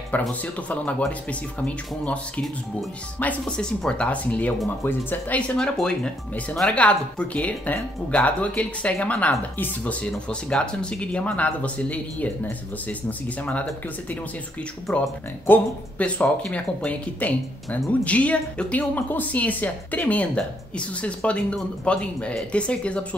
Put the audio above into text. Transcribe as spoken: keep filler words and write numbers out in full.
Para você, eu tô falando agora especificamente com nossos queridos bois. Mas se você se importasse em ler alguma coisa, etcétera, aí você não era boi, né? Aí você não era gado, porque, né, o gado é aquele que segue a manada. E se você não fosse gado, você não seguiria a manada, você leria, né? Se você não seguisse a manada, é porque você teria um senso crítico próprio, né? Como o pessoal que me acompanha aqui tem, né? No dia, eu tenho uma consciência tremenda. Isso vocês podem, podem é, ter certeza absoluta.